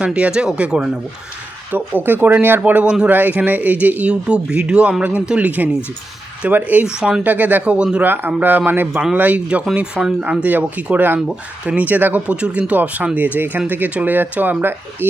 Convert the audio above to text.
অপশানটি আছে, ওকে করে নেব। তো ওকে করে নেওয়ার পরে বন্ধুরা, এখানে এই যে ইউটিউব ভিডিও আমরা কিন্তু লিখে নিয়েছি। তো এবার এই ফন্টটাকে দেখো বন্ধুরা, আমরা মানে বাংলায় যখনই ফন্ট আনতে যাব কী করে আনবো, তো নিচে দেখো প্রচুর কিন্তু অপশান দিয়েছে। এখান থেকে চলে যাচ্ছে আমরা।